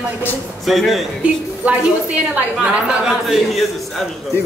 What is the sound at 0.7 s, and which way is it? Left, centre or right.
Speech, centre.